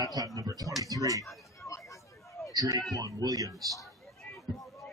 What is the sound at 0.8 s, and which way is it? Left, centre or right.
Speech, right.